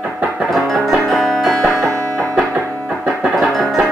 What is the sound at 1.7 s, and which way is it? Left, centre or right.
Music, right.